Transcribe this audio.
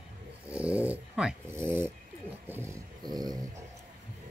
Hi.